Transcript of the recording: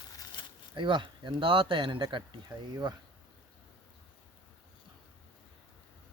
അയ്യവാ, എന്താ തേനിന്റെ കട്ടി. അയ്യവാ.